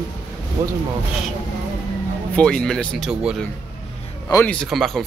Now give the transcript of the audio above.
Wadham Marsh. 14 minutes until Wadham. I want these to come back on.